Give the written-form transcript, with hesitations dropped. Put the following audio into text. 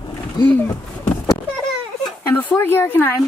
And before Garrick and I